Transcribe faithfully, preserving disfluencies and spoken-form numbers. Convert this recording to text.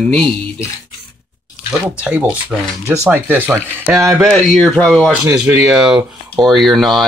Need a little tablespoon, just like this one. And I bet you're probably watching this video or you're not.